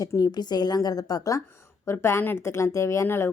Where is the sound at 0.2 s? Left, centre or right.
Left.